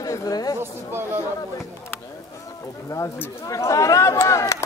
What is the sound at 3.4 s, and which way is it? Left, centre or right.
Speech, left.